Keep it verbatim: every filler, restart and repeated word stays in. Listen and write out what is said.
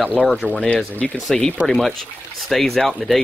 That larger one is, and you can see he pretty much stays out in the day.